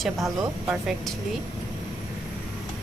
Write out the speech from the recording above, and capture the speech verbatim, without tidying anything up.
ভালো, পারফেক্টলি।